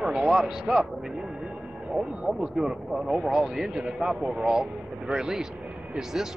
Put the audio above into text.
A lot of stuff. I mean, you're almost doing an overhaul of the engine, a top overhaul at the very least. Is this